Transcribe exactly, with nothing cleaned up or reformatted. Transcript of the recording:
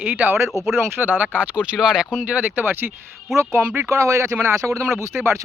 এই টাওয়ারের ওপরের অংশটা দাদা কাজ করছিল, আর এখন যেটা দেখতে পাচ্ছি পুরো কমপ্লিট করা হয়ে গেছে, মানে আশা করি তোমরা বুঝতেই পারছো।